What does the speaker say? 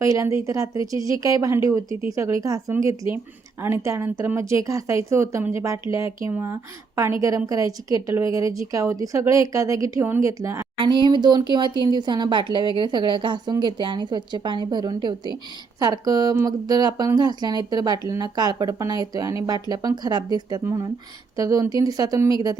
पहिल्यांदा इथं रात्रीची जी काही भांडी होती ती सगळी घासून घेतली आणि त्यानंतर मग जे घासायचं होतं म्हणजे बाटल्या किंवा पाणी गरम करायची केटल वगैरे जी काय होती सगळं एका जागी ठेवून घेतलं. आणि हे मी 2 किंवा 3 दिवसांना बाटल्या वगैरे सगळ्या घासून घेते आणि स्वच्छ पाणी भरून ठेवते. सारखं मग जर आपण घासल्या नाही तर बाटल्यांना काळपटपणा येतो आणि बाटल्या पण खराब दिसतात, म्हणून तर 2-3 दिवसातून मी एकदा.